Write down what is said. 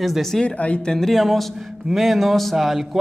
Es decir, ahí tendríamos menos a al